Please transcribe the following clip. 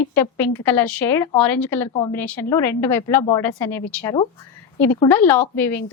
Pink colour shade, orange colour combination లో రెండు వైపులా బార్డర్స్ అనేవి ఇచ్చారు. ఇది కూడా లాక్ వీవింగ్.